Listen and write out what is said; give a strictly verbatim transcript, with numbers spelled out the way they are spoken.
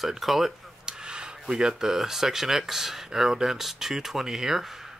I'd call it. We got the Section X Aerodance two twenty here.